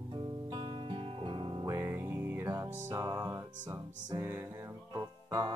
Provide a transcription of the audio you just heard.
Oh, wait, I've sought some simple thought.